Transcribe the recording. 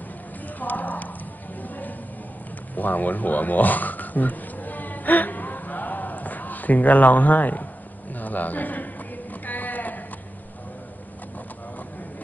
วางบนหัวโม ถึงกับร้องไห้ น่ารักอะ